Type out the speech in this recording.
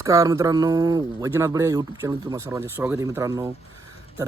नमस्कार मित्रांनो, वैजनाथ बडे YouTube channel तुम्हाला सर्वांचे स्वागत आहे मित्रांनो. तर.